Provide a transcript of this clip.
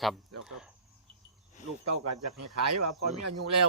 ครับ แล้วก็ลูกเต้าก็จะให้ขายว่าพอมีอายุแล้ว